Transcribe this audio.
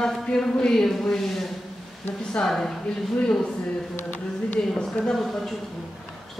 Впервые вы написали или вылился это произведение у вас, когда вы почувствовали, что